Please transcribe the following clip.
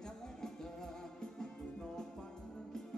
ฉันและกับเธอมันคือนอนฝัน